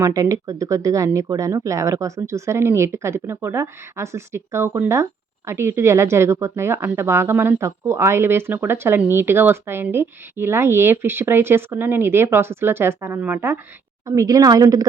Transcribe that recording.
అండి. కొద్ది కొద్దిగా అన్నీ కూడాను ఫ్లేవర్ కోసం. చూసారా, నేను ఎటు కదిపినా కూడా అసలు స్టిక్ అవ్వకుండా అటు ఇటు ఎలా జరిగిపోతున్నాయో అంత బాగా మనం తక్కువ ఆయిల్ వేసినా కూడా చాలా నీట్గా వస్తాయండి. ఇలా ఏ ఫిష్ ఫ్రై చేసుకున్నా నేను ఇదే ప్రాసెస్లో చేస్తానన్నమాట. మిగిలిన ఆయిల్ ఉంటుంది.